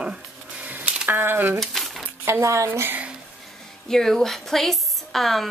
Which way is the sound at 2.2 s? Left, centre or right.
Right.